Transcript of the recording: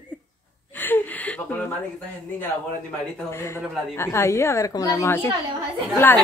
Porque lo malo que estás en niña, la bola animalita, no diciéndole Vladimir. Ahí, a ver cómo le vamos a decir. Le vas a decir.